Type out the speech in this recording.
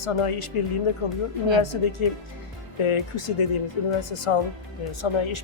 Sanayi işbirliğinde kalıyor. Üniversitedeki KÜSİ dediğimiz Üniversite Sağlık Sanayi.